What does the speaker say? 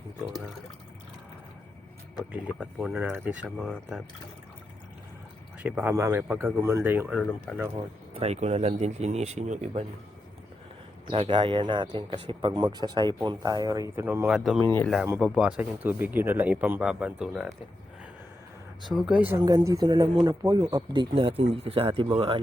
Ito na paglilipat muna natin sa mga tab. Kasi baka mamaya pagka gumanda yung ano ng panahon, try ko na lang din linisin yung ibang lagayan natin. Kasi pag magsasipon tayo rito ng mga dumi nila, mababawasan yung tubig, yun na lang ipambabanto natin. So guys, hanggang dito na lang muna po yung update natin dito sa ating mga